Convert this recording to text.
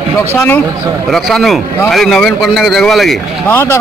ରକ୍ସାନୁ। ରକ୍ସାନୁ? ହଁ। ଖାଲି ନବୀନ ପଟ୍ଟନାୟକ ଦେଖବା ଲାଗି? ହଁ।